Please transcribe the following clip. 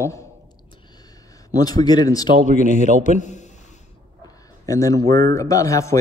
Once we get it installed, we're going to hit open. And then we're about halfway.